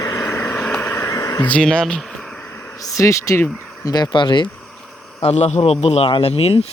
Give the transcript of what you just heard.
জিনার সৃষ্টির ব্যাপারে আল্লাহ রব্বুল আলামিন।